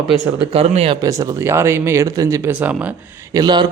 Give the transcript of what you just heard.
பேசுகிறது, கருணையாக பேசுகிறது, யாரையுமே எடுத்தெறிஞ்சு பேசாமல் எல்லாருக்கும்.